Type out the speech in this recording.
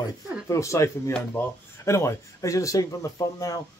Feel safe in my own bar. Anyway, as you've seen from the thumbnail,